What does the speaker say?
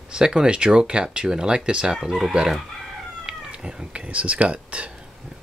Second one is GIRoCap 2, and I like this app a little better. Okay, so it's got